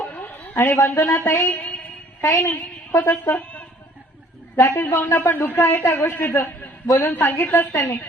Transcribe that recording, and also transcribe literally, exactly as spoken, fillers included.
आणि वंदनाताई, काही नाही होत असतं. राकेश भाऊंना पण दुःख आहे त्या गोष्टीचं, बोलून सांगितलंच त्यांनी.